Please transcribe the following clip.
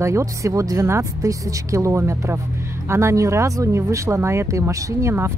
Дает всего 12 тысяч километров. Она ни разу не вышла на этой машине на